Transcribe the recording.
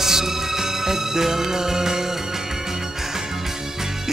É dela.